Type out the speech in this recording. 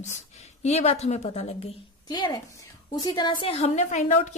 ये बात हमें पता लग गई। क्लियर है। उसी तरह से हमने फाइंड आउट किया।